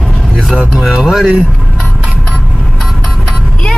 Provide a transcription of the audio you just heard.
Из-за одной аварии.